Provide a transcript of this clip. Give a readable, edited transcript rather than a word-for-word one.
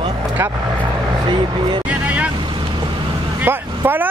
ครับ CPN ปล่อยเลย